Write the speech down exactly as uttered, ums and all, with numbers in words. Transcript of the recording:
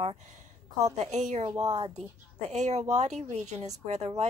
Called the Ayeyarwady. The Ayeyarwady Region is where the rice.